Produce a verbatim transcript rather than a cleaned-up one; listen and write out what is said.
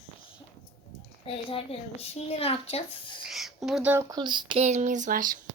Evet arkadaşlar, şimdi ne yapacağız? Burada okul üstlerimiz var.